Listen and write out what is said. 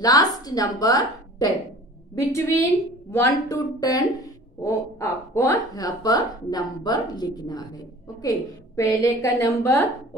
Last number 10। Between 1 to 10 वो आपको यहाँ पर नंबर लिखना है। ओके, पहले का नंबर।